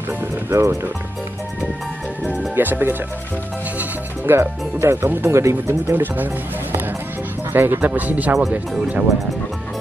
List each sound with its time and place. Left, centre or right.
0.5 s speech: right
2.5 s speech: right
4.3 s speech: right
5.3 s speech: right
7.5 s speech: right
8.4 s speech: centre